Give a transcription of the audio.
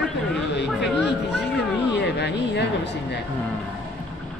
だけど、一回2、1、1でも2になれば2になるかもしれない。うん。